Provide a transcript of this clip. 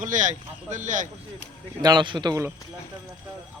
দাঁড়াও, সুতোগুলো।